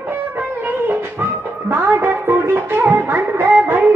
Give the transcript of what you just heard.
வாட குடிக்க வந்த.